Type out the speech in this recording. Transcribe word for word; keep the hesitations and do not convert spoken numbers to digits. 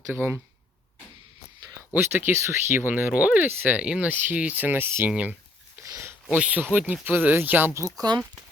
Вам. Ось такі сухі вони робляться і насіються насінням. Ось сьогодні по яблука.